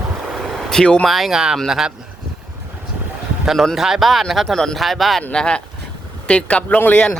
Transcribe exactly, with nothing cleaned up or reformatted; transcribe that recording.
ทิวไม้งามนะครับ ถนนท้ายบ้านนะครับ ถนนท้ายบ้านนะฮะ ติดกับโรงเรียน